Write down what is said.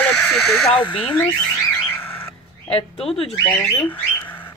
Calopsitas albinos. É tudo de bom, viu?